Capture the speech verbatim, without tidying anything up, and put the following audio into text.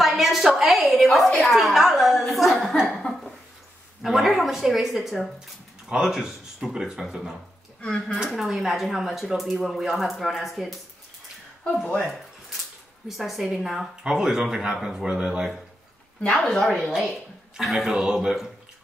Financial aid, it was Oh, yeah. fifteen dollars. I wonder how much they raised it to. College is stupid expensive now. Mm-hmm. I can only imagine how much it'll be when we all have grown-ass kids. Oh boy. We start saving now. Hopefully something happens where they like Now it's already late. Make it a little bit.